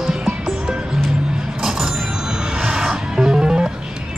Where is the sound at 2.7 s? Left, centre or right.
Centre.